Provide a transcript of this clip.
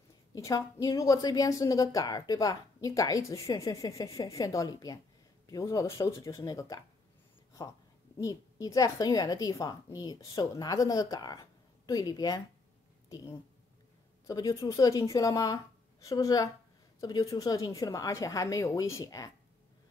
你瞧，你如果这边是那个杆儿，对吧？你杆儿一直旋旋旋旋旋旋到里边，比如说我的手指就是那个杆儿。好，你在很远的地方，你手拿着那个杆儿对里边顶，这不就注射进去了吗？是不是？这不就注射进去了吗？而且还没有危险。